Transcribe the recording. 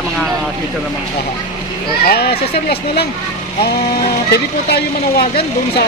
Mga future na mga So sir, last na lang. Pwede po tayo manawagan doon sa